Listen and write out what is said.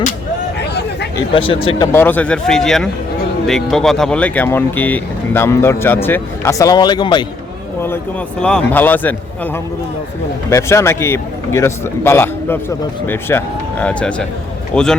এই পাশে হচ্ছে একটা বড় সাইজের ফ্রিজিয়ান, দেখবো কথা বলে কেমন কি দাম দর চাচ্ছে। আসসালামু আলাইকুম ভাই। ওয়ালাইকুম আসসালাম। ভালো আছেন? আলহামদুলিল্লাহ, আছি ভালো। ব্যবসা নাকি গৃহস্থ পালা? ব্যবসা, ব্যবসা। ব্যবসা, আচ্ছা আচ্ছা। ওজন?